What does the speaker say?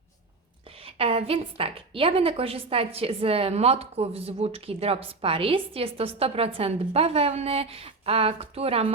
Więc tak, ja będę korzystać z motków z włóczki Drops Paris. Jest to 100% bawełny, która